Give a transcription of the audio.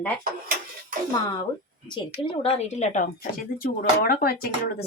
മാവ് ശരിക്കും ചൂടാറിയിട്ടില്ല കേട്ടോ. പക്ഷെ ഇത് ചൂടോടെ കുഴച്ചെങ്കിലുള്ളത്.